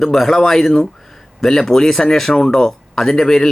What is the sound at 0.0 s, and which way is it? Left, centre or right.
Speech, centre.